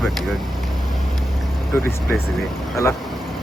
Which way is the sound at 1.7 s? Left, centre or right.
Centre.